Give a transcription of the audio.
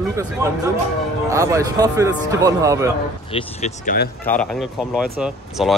Lukas gekommen sind. Aber ich hoffe, dass ich gewonnen habe. Richtig, richtig geil. Gerade angekommen, Leute. So, Leute.